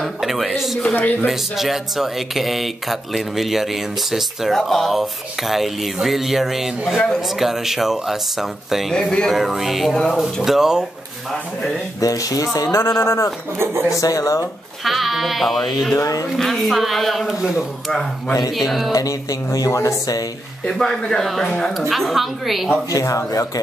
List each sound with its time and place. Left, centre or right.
0.0 s speech: centre
8.9 s speech: centre
9.3 s speech: centre
12.0 s speech: left
12.7 s speech: left
14.9 s speech: centre
16.0 s speech: left
16.3 s speech: centre
17.3 s speech: centre
18.3 s speech: left
20.6 s speech: centre
22.8 s speech: left